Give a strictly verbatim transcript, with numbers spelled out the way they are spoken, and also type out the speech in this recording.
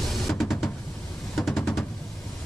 (no speech)